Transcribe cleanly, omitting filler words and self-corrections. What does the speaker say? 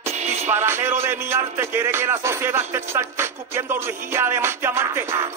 Disparatero de mi arte, quiere que la sociedad te exalte, escupiendo rugía de Marte a Marte.